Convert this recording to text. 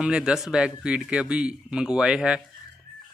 हमने 10 bag feed के अभी मंगवाए हैं।